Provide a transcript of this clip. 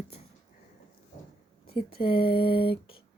Titek.